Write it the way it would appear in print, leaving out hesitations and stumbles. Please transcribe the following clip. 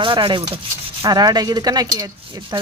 ರಾಡಿ ಆಗ್ಬಿಟ್ಟು. ಆ ರಾಡಿ ಆಗಿದ್ದಕ್ಕೆ ಆಕಿ.